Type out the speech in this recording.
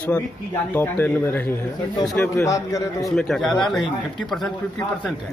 इस बार टॉप 10 में रही है, इसके बात करें तो इसमें क्या ज़्यादा नहीं, 50% 50% है।